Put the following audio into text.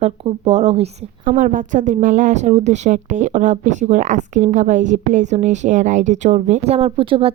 খুব বড় হয়েছে। আমার বাচ্চাদের মেলায় আসার উদ্দেশ্য একটাই, ওরা বেশি করে আইসক্রিম খাবার, এই যে প্লে জোনে এসে রাইডে চড়বে। যে আমার পুচু।